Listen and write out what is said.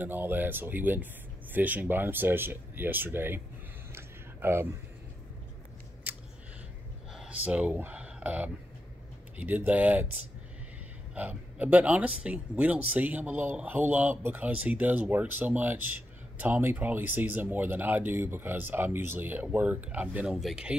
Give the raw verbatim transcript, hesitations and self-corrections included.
And all that. So he went fishing by himself yesterday. Um, so um, he did that. Um, but honestly, we don't see him a lot, whole lot because he does work so much. Tommy probably sees him more than I do because I'm usually at work. I've been on vacation.